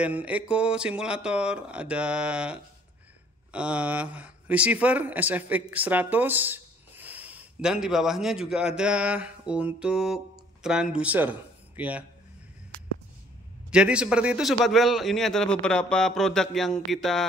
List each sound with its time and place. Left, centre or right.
0.0 s a man's voice: centre
13.7 s a man's voice: centre